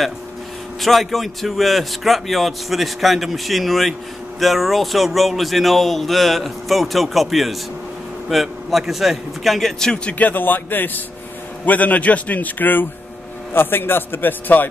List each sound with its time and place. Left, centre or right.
0.7 s speech: centre
10.1 s a man's voice: left